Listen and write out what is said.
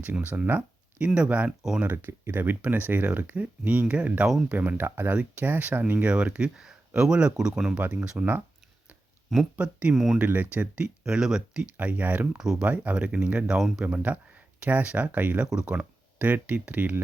சொன்னால் இந்த வேன் ஓனருக்கு, இதை விற்பனை செய்கிறவருக்கு நீங்கள் டவுன் பேமெண்ட்டாக, அதாவது கேஷாக நீங்கள் அவருக்கு எவ்வளோ கொடுக்கணும் பார்த்தீங்கன்னு சொன்னால் 33,75,000 ரூபாய் அவருக்கு நீங்கள் டவுன் பேமெண்ட்டாக கேஷாக கையில் கொடுக்கணும். 33.